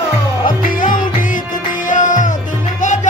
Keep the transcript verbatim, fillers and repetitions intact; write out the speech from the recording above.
अखियां उडीकदियां दिल।